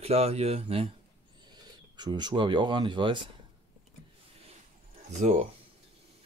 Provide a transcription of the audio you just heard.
Klar hier, ne? Schuhe habe ich auch an, ich weiß. So.